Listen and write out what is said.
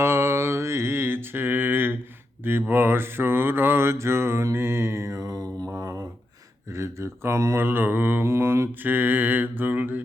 গাইছে দিবস রজনী মা, হৃদ কমল মঞ্চে দুলি।